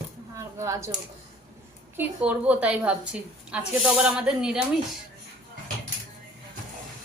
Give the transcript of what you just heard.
আর গাজর। কি করব তাই ভাবছি। আজকে তো আবার আমাদের নিরামিষ।